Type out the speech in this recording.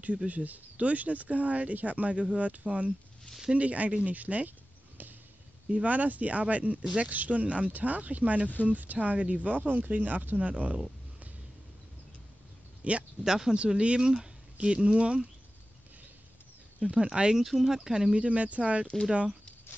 Typisches Durchschnittsgehalt. Ich habe mal gehört von, finde ich eigentlich nicht schlecht. Wie war das? Die arbeiten 6 Stunden am Tag, ich meine 5 Tage die Woche und kriegen 800 Euro. Ja, davon zu leben geht nur, wenn man Eigentum hat, keine Miete mehr zahlt oder